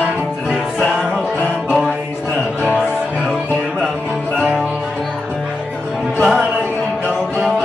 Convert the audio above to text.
To the Southland boys, the best county rum bound. But I can go.